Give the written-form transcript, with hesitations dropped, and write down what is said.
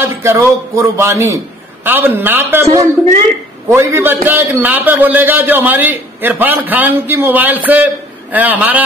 करो कुर्बानी। अब ना पे कोई भी बच्चा एक ना पे बोलेगा जो हमारी इरफान खान की मोबाइल से हमारा।